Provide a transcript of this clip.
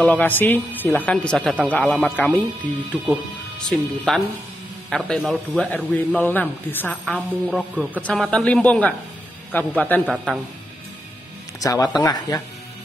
Lokasi silahkan bisa datang ke alamat kami di Dukuh Sindutan, RT 02 RW 06, Desa Amongrogo, Kecamatan Limpung, Kak, Kabupaten Batang, Jawa Tengah ya.